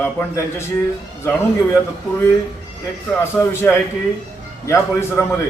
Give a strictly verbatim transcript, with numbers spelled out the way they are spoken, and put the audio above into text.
आपण त्यांच्याशी जाणून घेऊया. तत्पूर्वी एक असा विषय आहे की या परिसरामध्ये.